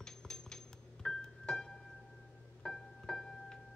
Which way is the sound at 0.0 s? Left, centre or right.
Centre.